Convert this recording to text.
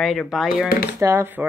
Right, or buy your own stuff, or